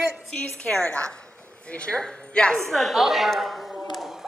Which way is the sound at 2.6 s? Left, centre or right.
Centre.